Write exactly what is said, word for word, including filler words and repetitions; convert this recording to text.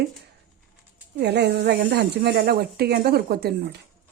ಇವೆಲ್ಲ ಇದ್ರದಾಗಿಂದ ಹಂಚಿನ ಮೇಲೆ ಎಲ್ಲ ಒಟ್ಟಿಗೆ ಅಂತ ಹುರ್ಕೋತೀನಿ ನೋಡಿರಿ.